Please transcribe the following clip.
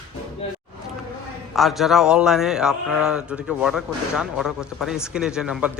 আর যারা অনলাইনে আপনারা যদি কেউ অর্ডার করতে চান, অর্ডার করতে পারেন। স্ক্রিনে যে নাম্বার।